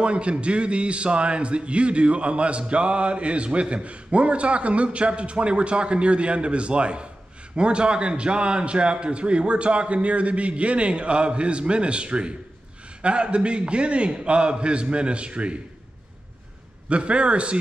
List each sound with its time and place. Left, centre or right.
0.0 s a man's voice: right
16.9 s a man's voice: right